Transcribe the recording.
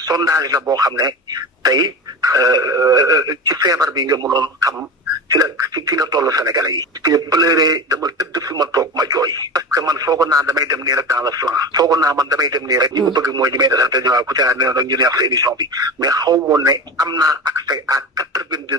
Sondage la boo xam ne tey ci feebar bi nga mënoon xam fi nga toll Sénégalais yi. Te pleuré, dama tëdd fi ma toog ma jooy. Parce que man foogoon naa damay dem nii rek dans le flanc. Foogoon naa man damay dem nii rek. Ñi ma bëgg mooy ñi may defante ñu waaw Kouthia nee na ñu neex sa émission bi, mais xaw moon ne am naa accès à 90.